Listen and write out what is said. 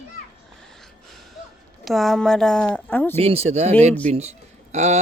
તો આ અમારા આ શું છે? બીન્સ હતા, રેડ બીન્સ. આ.